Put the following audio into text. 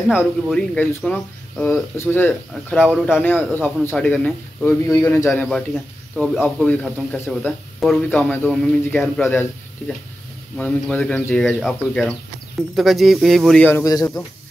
ना आलू की बोरी गाइस, उसको ना उसमें से ख़राब आलू हटाने और साफ साइड करने, तो भी वही करने जा रहे हैं बाहर, ठीक है। तो अभी आपको भी दिखाता हूँ कैसे होता है। और भी काम है तो मम्मी जी की हेल्प करा दे आज, ठीक है। मम्मी की मदद करनी चाहिए गाइस, आपको भी कह रहा हूँ। तो गाइस यही बोरी है आलू को, देख सकते हो।